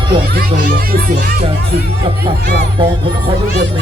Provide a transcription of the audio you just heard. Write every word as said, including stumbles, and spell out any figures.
ก่อนที่โนหลวงปู่สวงจะชิงกับปรับปรามปองของนครอุบลใน